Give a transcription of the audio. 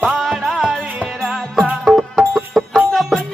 ஆடாதே ராஜா. அந்த.